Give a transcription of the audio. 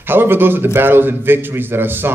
However, those are the battles and victories that are sung.